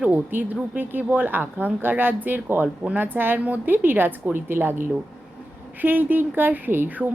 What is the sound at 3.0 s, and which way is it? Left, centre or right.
A woman's voice, right.